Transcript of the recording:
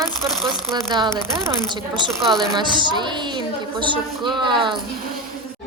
Транспорт поскладали, да, Ромчик? Пошукали машинки, пошукали.